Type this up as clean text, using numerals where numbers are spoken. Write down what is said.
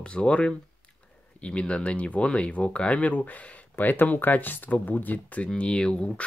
Обзоры именно на него, на его камеру. Поэтому качество будет не лучше.